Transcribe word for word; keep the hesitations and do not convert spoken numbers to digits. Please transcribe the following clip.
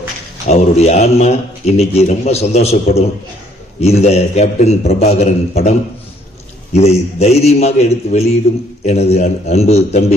அவருடைய ஆன்மா இன்னைக்கு ரொம்ப சந்தோஷப்படும். இந்த கேப்டன் பிரபாகரன் படம், இதை தைரியமாக எடுத்து வெளியிடும் எனது அன்பு தம்பி.